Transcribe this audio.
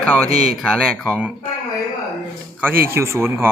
เข้าที่ขาแรกของ เข้าที่ Q0 ของ